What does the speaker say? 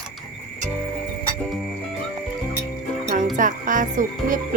หลังจากปลาสุกเรียบ